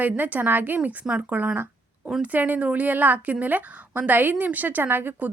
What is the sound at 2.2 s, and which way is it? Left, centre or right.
A woman's voice, right.